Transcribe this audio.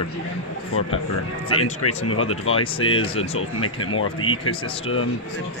for Pepper? Is it integrating with other devices and sort of making it more of the ecosystem?